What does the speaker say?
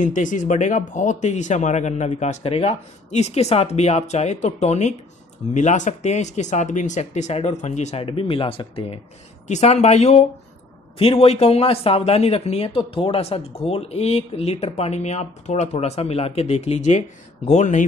Synthesis बढ़ेगा, बहुत तेजी से हमारा गन्ना विकास करेगा। इसके साथ भी आप चाहे तो टॉनिक मिला सकते हैं, इसके साथ भी इंसेक्टिसाइड और फंजीसाइड भी मिला सकते हैं। किसान भाइयों, फिर वही कहूंगा, सावधानी रखनी है तो थोड़ा सा घोल 1 लीटर पानी में आप थोड़ा थोड़ा सा मिला के देख लीजिए, घोल नहीं।